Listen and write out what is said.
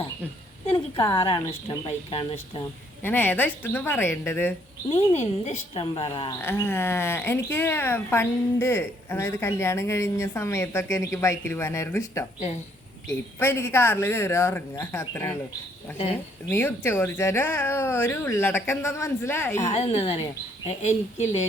നിനക്ക് കാറാണോ ഇഷ്ടം, ബൈക്കാണോ ഇഷ്ടം? ഞാൻ ഏതാ ഇഷ്ടം പറയേണ്ടത്? നീ നിന്റെ ഇഷ്ടം പറ. എനിക്ക് പണ്ട്, അതായത് കല്യാണം കഴിഞ്ഞ സമയത്തൊക്കെ എനിക്ക് ബൈക്കിൽ പോകാനായിരുന്നു ഇഷ്ടം. ഇപ്പൊ എനിക്ക് കാറിൽ കയറുക, ഉറങ്ങുക, അത്രേ ഉള്ളൂ. പക്ഷെ നീ ചോദിച്ചാൽ ഒരു ഉള്ളടക്കം എന്താന്ന് മനസ്സിലായി. അതെന്താന്നറിയോ, എനിക്കില്ലേ.